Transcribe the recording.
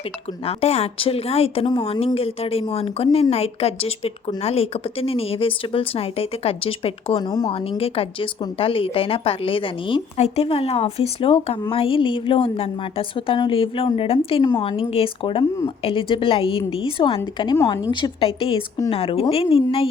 పెట్టుకున్నా. అంటే యాక్చువల్గా ఇతను మార్నింగ్ వెళ్తాడేమో అనుకొని నేను నైట్ కట్ చేసి పెట్టుకున్నా. లేకపోతే నేను ఏ వెజిటబుల్స్ నైట్ అయితే కట్ చేసి పెట్టుకోను, మార్నింగే కట్ చేసుకుంటా, లేట్ అయినా పర్లేదని. అయితే వాళ్ళ ఆఫీస్లో ఒక అమ్మాయి లీవ్లో ఉందన్నమాట. సో తను లీవ్లో ఉండడం, తిను మార్నింగ్ వేసుకోవడం ఎలిజిబుల్ అయ్యింది. సో అందుకని మార్నింగ్ షిఫ్ట్ అయితే వేసుకున్నారు. అయితే నిన్న.